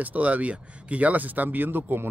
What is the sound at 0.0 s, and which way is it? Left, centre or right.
Speech, right.